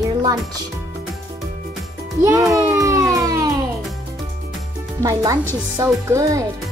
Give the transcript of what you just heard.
Your lunch. Yay! My lunch is so good.